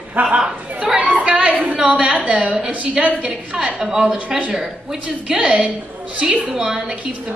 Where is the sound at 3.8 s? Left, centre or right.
Centre.